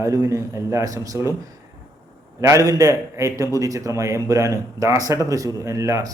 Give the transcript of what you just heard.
ലാലുവിന് എല്ലാ ആശംസകളും. ലാലുവിന്റെ ഏറ്റവും പുതിയ ചിത്രമായ എമ്പുരാന് ദാസേട്ടൻ തൃശ്ശൂർ എല്ലാ.